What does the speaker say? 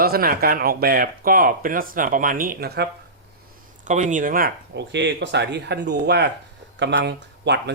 ลักษณะการออกแบบก็เป็นลักษณะประมาณนี้นะครับ ก็ไม่มีอะไรมาก โอเค ก็สาธิตท่านดูว่ากำลังวัตต์มัน